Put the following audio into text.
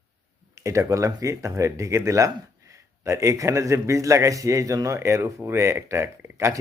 এটা করলাম কি, তারপরে ঢেকে দিলাম। তার এখানে যে বীজ লাগাইছি এই জন্য এর উপরে একটা কাঠি।